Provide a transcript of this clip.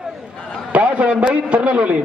Toss won by Tirunelveli.